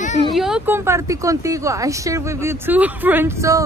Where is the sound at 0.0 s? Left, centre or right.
Left.